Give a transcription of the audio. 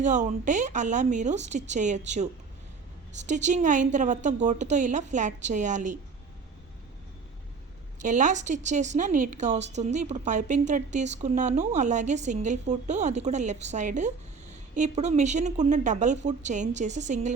ఉంటే అలా మీరు స్టిచ్ చేయొచ్చు. స్టిచ్చింగ్ అయిన తర్వాత గోటుతో ఇలా ఫ్లాట్ చేయాలి. ఎలా స్టిచ్ చేసినా నీట్గా వస్తుంది. ఇప్పుడు పైపింగ్ థ్రెడ్ తీసుకున్నాను, అలాగే సింగిల్ ఫుట్, అది కూడా లెఫ్ట్ సైడ్. ఇప్పుడు మిషన్కున్న double foot change చేసి సింగిల్.